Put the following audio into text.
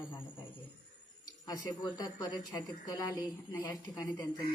झालं पाहिजे. असे बोलतात. परत छातीत कल आली आणि ह्याच ठिकाणी त्यांचं.